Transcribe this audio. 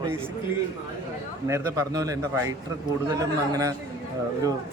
basically നേരത്തെ പറഞ്ഞ പോലെ എന്റെ റൈറ്റർ കൂടുതലും അങ്ങനെ ഒരു